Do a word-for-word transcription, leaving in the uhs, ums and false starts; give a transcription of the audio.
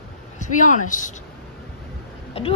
To be honest, I do.